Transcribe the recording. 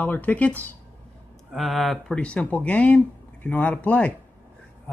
Tickets. Pretty simple game if you know how to play.